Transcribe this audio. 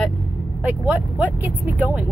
Like what gets me going?